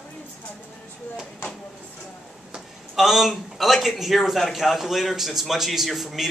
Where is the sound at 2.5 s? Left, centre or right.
Centre.